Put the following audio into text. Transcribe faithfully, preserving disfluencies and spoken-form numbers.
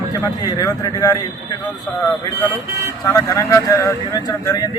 ముఖ్యమంత్రి రేవంత్ రెడ్డి గారి పుట్టినరోజు స- వేడుకలు చాలా ఘనంగా జ- నిర్వహించడం జరిగింది.